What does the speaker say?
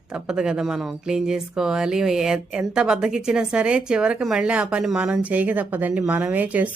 తప్పదు కదా, మనం క్లీన్ చేసుకోవాలి. ఎంత బద్దకిచ్చినా సరే చివరికి మళ్ళీ ఆ పని మనం చేయక తప్పదండి, మనమే.